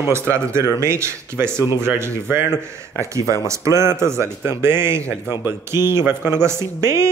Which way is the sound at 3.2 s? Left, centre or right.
Left.